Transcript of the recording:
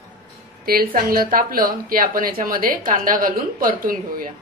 तेल चांगलं तापलं की आपण याच्यामध्ये कांदा घालून परतून घेऊया.